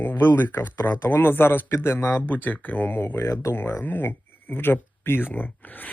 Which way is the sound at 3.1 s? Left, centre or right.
Left.